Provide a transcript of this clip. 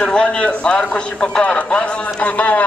Червоні аркуші паперу. Бажано не по одному.